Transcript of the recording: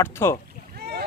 Partha.